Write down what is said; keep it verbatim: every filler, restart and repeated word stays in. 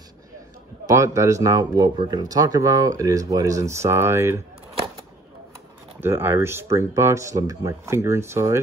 But that is not what we're gonna talk about. It is what is inside the Irish Spring box. Let me put my finger inside.